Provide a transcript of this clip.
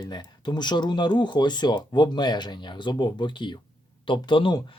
Тому що руна руху ось в обмеженнях з обох боків. Тобто, ну,